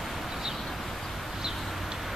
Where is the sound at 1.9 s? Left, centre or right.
Centre.